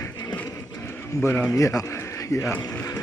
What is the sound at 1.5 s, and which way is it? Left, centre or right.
Speech, left.